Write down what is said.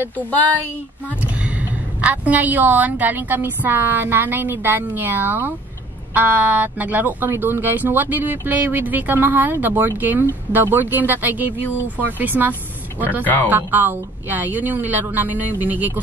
To buy. At ngayon, galing kami sa nanay ni Daniel. At naglaro kami doon, guys. No, what did we play with Vika, mahal? The board game? The board game that I gave you for Christmas. What was Cacao. Cacao. Yeah, yun yung nilaro namin, no, yung binigay ko.